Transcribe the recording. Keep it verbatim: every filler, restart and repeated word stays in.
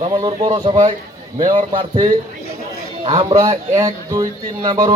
জামালপুর পৌরসভায় মেয়র প্রার্থী আমরা এক দুই তিন নাম্বার।